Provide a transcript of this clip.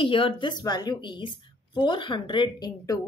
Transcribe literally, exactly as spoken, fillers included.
Here this value is four hundred into